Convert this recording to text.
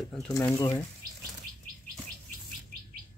तो मैंगो है।